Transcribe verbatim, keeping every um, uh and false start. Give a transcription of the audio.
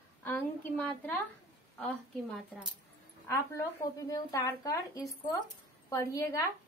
अंग की मात्रा, अह की मात्रा। आप लोग कॉपी में उतार कर इसको पढ़िएगा।